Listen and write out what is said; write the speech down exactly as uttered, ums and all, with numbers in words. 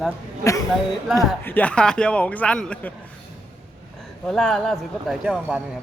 ในล่า อย่าอย่าบอกสั้น ล่าล่าสุดก็ต่อยแก้วบางวันครับ